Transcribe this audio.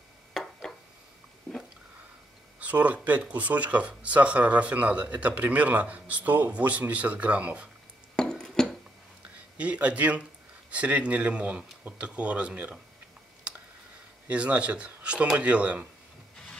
45 кусочков сахара рафинада. Это примерно 180 граммов. И один средний лимон вот такого размера. И значит, что мы делаем?